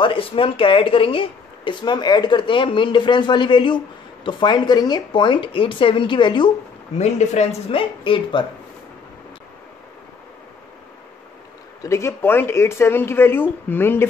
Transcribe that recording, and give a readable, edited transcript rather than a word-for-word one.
और इसमें हम क्या ऐड करेंगे, इसमें हम ऐड करते हैं मीन डिफरेंस वाली वैल्यू। तो फाइंड करेंगे 0.87 की value mean difference में 8 पर। तो देखिए 0.87 की वैल्यू मीन।